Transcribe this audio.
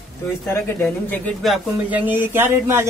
तो इस तरह के डेनिम जैकेट भी आपको मिल जाएंगे। ये क्या रेट में आ